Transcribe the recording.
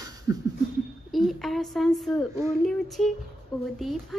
一二三四五六七，无敌。